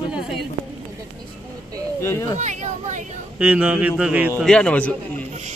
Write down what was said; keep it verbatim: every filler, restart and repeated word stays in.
Yan, yan. Eh, nakita kita. Yan naman.